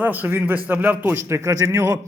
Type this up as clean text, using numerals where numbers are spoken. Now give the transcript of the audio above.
Що він виставляв точно. І каже, в нього.